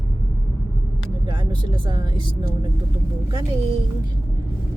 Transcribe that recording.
Nag-ano sila sa snow, nagtutuboganing.